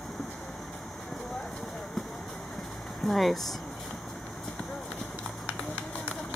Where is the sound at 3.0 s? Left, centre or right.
Centre.